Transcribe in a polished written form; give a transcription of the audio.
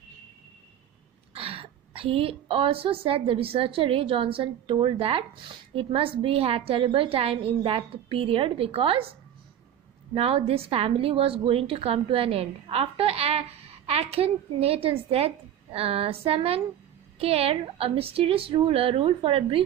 He also said the researcher Ray Johnson told that it must be had terrible time in that period because now this family was going to come to an end. After Akhenaten's death, Smenkhkare, a mysterious ruler, ruled for a brief